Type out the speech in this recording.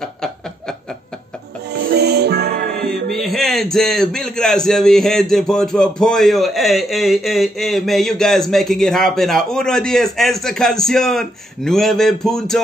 Hey, mi gente, mil gracias, mi gente, por tu apoyo. Hey, hey, hey, hey, man, you guys making it happen. A 1 a 10, esta canción, 9.